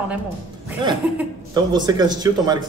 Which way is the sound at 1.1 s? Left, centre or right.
Centre.